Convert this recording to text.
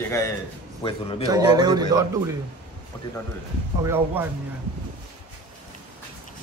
ပှဲၤသိးနဘ့ၣ် အီၣ်တ့ၢ်ဒီဒူၣ်, အီၣ်တ့ၢ်ဒီဒူၣ်, အဝဲအဝဲန့ၣ်.